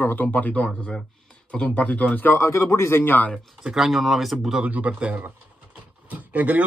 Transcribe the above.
Ha fatto un partitone stasera. Ha fatto un partitone. Ha chiesto pure di segnare se Cragno non avesse buttato giù per terra. Che anche lì.